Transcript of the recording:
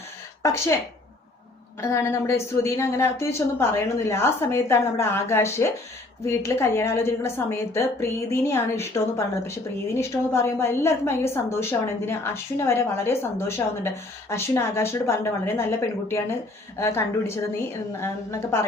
പക്ഷേ അതാണ് നമ്മുടെ ശ്രുതിനെ അങ്ങനെ പ്രത്യേകിച്ചൊന്നും പറയണമെന്നില്ല. ആ സമയത്താണ് നമ്മുടെ ആകാശ് വീട്ടിൽ കല്യാണാലോചിക്കുന്ന സമയത്ത് പ്രീതിനെയാണ് ഇഷ്ടമെന്ന് പറയുന്നത്. പക്ഷെ പ്രീതിനെ ഇഷ്ടമെന്ന് പറയുമ്പോൾ എല്ലാവർക്കും ഭയങ്കര സന്തോഷമാണ്. എന്തിന് അശ്വിനെ വരെ വളരെ സന്തോഷമാവുന്നുണ്ട്. അശ്വിൻ ആകാശിനോട് പറഞ്ഞിട്ട് വളരെ നല്ല പെൺകുട്ടിയാണ് കണ്ടുപിടിച്ചത് നീ എന്നൊക്കെ.